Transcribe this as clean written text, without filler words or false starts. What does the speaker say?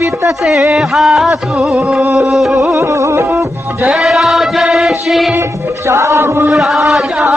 तसे हासू. जय राजर्षी शाहू राजा.